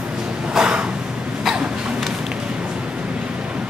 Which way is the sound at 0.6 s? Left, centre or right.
Centre.